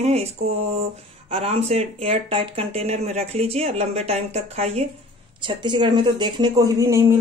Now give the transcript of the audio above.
हैं। इसको आराम से air tight container में रख लीजिए और लंबे टाइम तक खाइए। छत्तीसगढ़ में तो देखने को ही भी नहीं मिल।